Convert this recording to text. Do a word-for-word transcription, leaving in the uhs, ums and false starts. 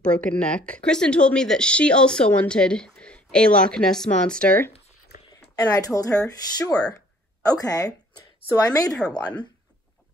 Broken neck. Kristen told me that she also wanted a Loch Ness Monster, and I told her, sure, okay. So I made her one.